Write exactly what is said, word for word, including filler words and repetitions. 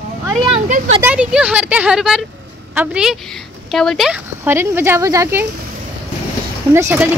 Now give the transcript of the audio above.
और ये अंकल पता नहीं क्यों हरते हर बार अपने क्या बोलते हैं हॉर्न बजा बजा के। हमने शक्ल।